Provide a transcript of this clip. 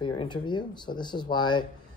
For your interview. So this is why.